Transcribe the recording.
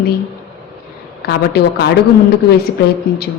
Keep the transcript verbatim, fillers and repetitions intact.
కాబట్టి ఒక అడుగు ముందుకు వేసి ప్రయత్నించు.